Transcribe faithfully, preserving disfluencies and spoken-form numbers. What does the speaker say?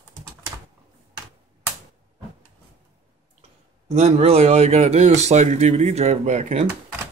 And then really all you gotta do is slide your D V D drive back in.